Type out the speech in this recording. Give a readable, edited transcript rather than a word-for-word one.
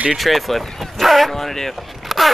Do tre flip. What I want to do.